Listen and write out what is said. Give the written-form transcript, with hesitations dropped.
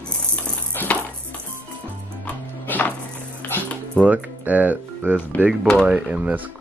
Look at this big boy in this